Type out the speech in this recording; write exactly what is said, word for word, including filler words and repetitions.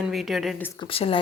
വീഡിയോയുടെ ഡിസ്ക്രിപ്ഷനിലായി.